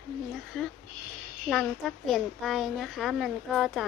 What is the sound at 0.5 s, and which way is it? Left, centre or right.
A child's voice, centre.